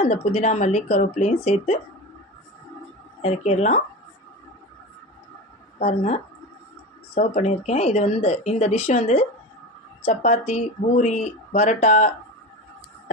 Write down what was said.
அந்த புதினா மல்லி கருவேப்பிலையும் சேர்த்து இறக்கிடலாம். பாருங்கள், சர்வ் பண்ணியிருக்கேன். இது வந்து இந்த டிஷ் வந்து சப்பாத்தி, பூரி, பரோட்டா.